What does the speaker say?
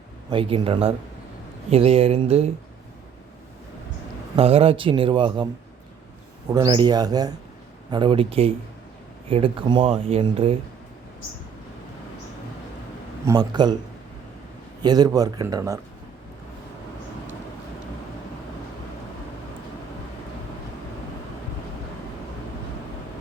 வைக்கின்றனர். இதை அறிந்து நகராட்சி நிர்வாகம் உடனடியாக நடவடிக்கை எடுக்குமா என்று மக்கள் எதிர்பார்க்கின்றனர்.